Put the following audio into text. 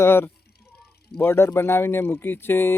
Border બનાવીને મૂકી છે.